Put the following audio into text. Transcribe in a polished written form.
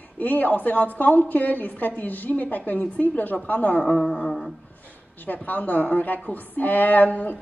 Et on s'est rendu compte que les stratégies métacognitives, là, je vais prendre un raccourci.